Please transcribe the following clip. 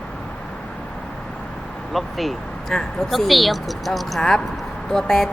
-4 อ่ะ-4 -4 ครับ ถูกต้องครับ ตัวแปร